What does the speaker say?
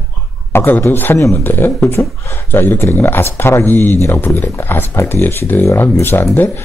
아까 그 산이었는데, 그렇죠? 자, 이렇게 된 거는 아스파라긴이라고 부르게 됩니다. 아스팔틱 애시드랑 유사한데